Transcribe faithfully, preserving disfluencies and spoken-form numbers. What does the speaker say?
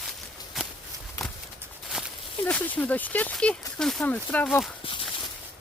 I doszliśmy do ścieżki, skręcamy w prawo.